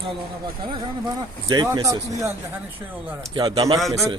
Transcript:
Ona bakarak hani bana daha Zevk meselesi. tatlı geldi hani şey olarak. Ya damak Velvet. meselesi.